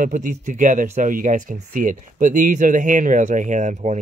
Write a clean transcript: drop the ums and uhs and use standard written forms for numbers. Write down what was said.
Put these together so you guys can see it. But these are the handrails right here that I'm pointing.